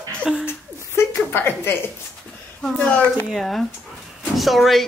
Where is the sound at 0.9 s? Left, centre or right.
Left.